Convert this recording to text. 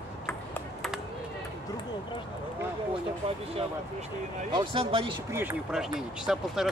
Другое упражнение. А, понял. А у Александра Борисовича прежние упражнения. Часа полтора.